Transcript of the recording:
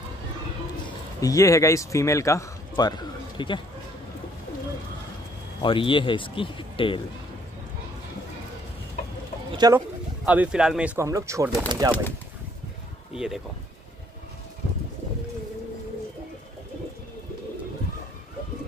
ये है guys female का पर, ठीक है, और ये है इसकी टेल। तो चलो अभी फ़िलहाल में इसको हम लोग छोड़ देते हैं। जा भाई, ये देखो।